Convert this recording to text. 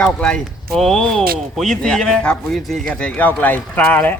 ก้าวไกล โอ้ปุ๋ยอินทรีย์ใช่ไหม ครับปุ๋ยอินทรีย์เกษตรก้าวไกล ตราแล้ว